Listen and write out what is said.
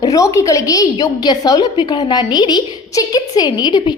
ರೋಗಿಗಳಿಗೆ ಯೋಗ್ಯ ಸೌಲಭ್ಯಗಳನ್ನು ನೀಡಿ ಚಿಕಿತ್ಸೆ ನೀಡಬೇಕು.